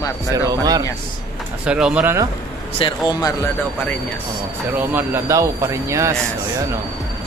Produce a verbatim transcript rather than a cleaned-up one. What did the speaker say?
Sir Ladao Omar. Pariñas. Ah, Sir Omar ano? Sir Omar Ladao Pariñas. Oh, Sir Omar Ladao Pariñas. Yes. Oh, yan oh.